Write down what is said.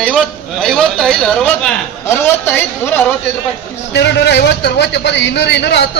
50, 55, 60, 65, 165 ರೂಪಾಯಿ. 250, 60, 70, 200, 210.